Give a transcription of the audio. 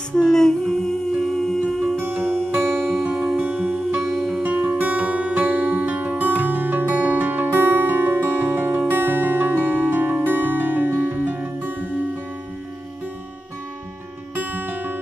Sleep.